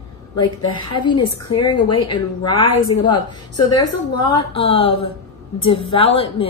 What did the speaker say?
Like the heaviness clearing away and rising above. So there's a lot of development.